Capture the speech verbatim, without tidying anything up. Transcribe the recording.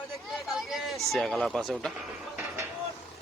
সিয়া colour পাশে ওটা।